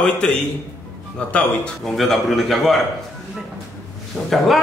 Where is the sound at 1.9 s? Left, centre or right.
Centre.